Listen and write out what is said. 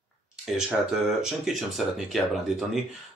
És hát senkit sem szeretnék kiábrándítani,